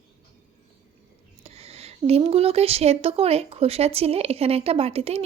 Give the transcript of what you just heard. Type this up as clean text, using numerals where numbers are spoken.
ডিমগুলোকে সেদ্ধ করে খোসা ছিলে এখানে একটা বাটিতে।